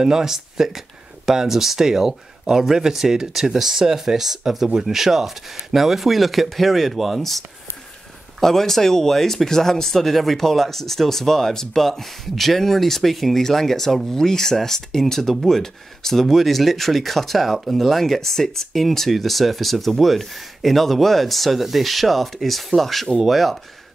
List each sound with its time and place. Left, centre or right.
0.0 s speech: centre